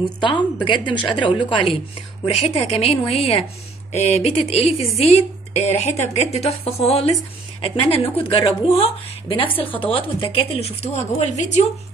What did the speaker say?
والطعم بجد مش قادرة أقول لكم عليه، وريحتها كمان وهي بتتقلي في الزيت، ريحتها بجد تحفة خالص. أتمنى انكم تجربوها بنفس الخطوات والتكات اللي شفتوها جوه الفيديو.